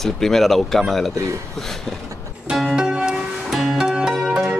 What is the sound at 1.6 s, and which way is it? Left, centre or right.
Speech, centre.